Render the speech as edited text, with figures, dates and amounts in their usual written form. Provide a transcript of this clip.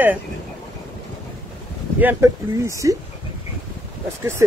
Il y a un peu de pluie ici. Parce que c'est